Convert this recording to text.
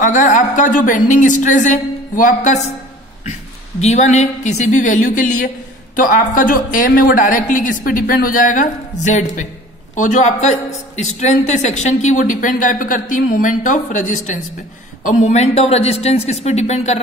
अगर आपका जो बेंडिंग स्ट्रेस है वो आपका गिवन है किसी भी वैल्यू के लिए, तो आपका जो एम है वो डायरेक्टली किस पे डिपेंड हो जाएगा, जेड पे। और जो आपका स्ट्रेंथ है सेक्शन की वो डिपेंड काय पे करती है, moment of resistance पे। और moment of resistance किस पे डिपेंड कर